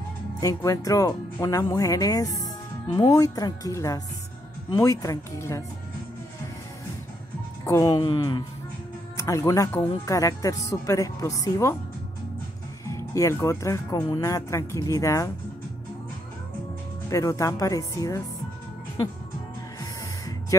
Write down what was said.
Encuentro unas mujeres muy tranquilas, muy tranquilas, con algunas con un carácter súper explosivo y otras con una tranquilidad, pero tan parecidas. Yo